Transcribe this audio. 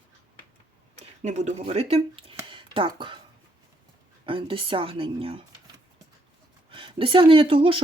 Не буду говорити. Так, досягнення. Досягнення того, що